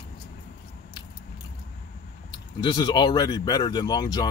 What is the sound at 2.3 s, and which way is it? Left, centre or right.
Speech, centre.